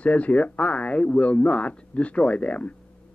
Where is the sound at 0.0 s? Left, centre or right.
Left.